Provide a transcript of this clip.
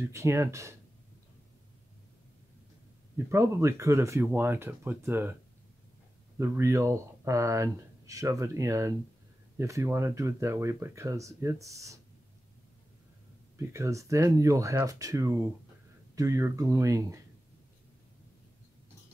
You can't, you probably could if you want to put the reel on, shove it in, if you want to do it that way, because then you'll have to do your gluing.